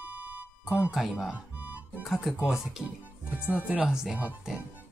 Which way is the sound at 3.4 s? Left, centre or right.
Right.